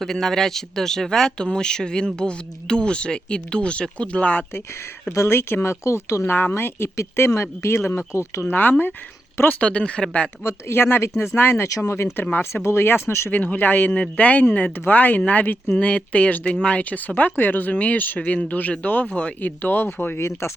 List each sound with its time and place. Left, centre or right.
0.0 s speech: centre; by 4.4 s left
5.1 s speech: left
5.8 s speech: left
6.2 s speech: left
8.4 s speech: left
9.5 s speech: left
10.8 s speech: left
11.8 s speech: left
12.1 s speech: left
12.6 s speech: left
13.3 s speech: left
15.8 s speech: left